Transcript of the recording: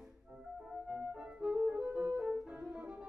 (no speech)